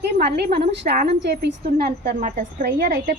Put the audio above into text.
మళ్ళీ మనం స్నానం చేపిస్తున్నట్టు అనమాట. స్ప్రేయర్ అయితే.